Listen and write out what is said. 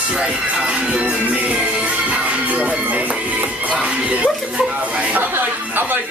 Right, I'm doing me, I'm doing me, I'm living life right. I'm like.